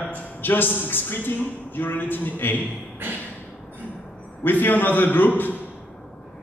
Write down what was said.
Just excreting urolithin A. We see another group.